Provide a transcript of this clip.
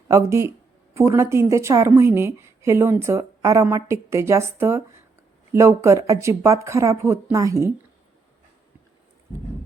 अगदी पूर्ण 3 ते 4 महिने हे लोणचं आरामात टिकते, जास्त लवकर अजिबात खराब होत नाही.